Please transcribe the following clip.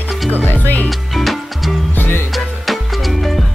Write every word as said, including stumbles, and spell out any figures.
一个哎，所以。